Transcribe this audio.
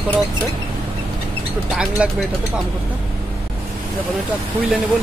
করা হচ্ছে, একটু টাইম লাগবে এটাতে পাম্প করতে। এখন এটা খুইলে নেব।